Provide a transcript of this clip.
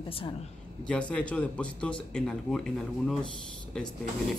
Empezaron. Ya se ha hecho depósitos en algunos beneficios.